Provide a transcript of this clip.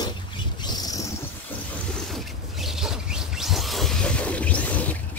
(no speech)